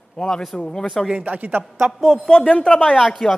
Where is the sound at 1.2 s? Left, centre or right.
Right.